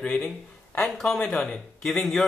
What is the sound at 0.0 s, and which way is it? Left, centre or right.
Speech, centre.